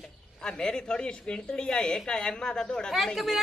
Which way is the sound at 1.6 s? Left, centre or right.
Centre.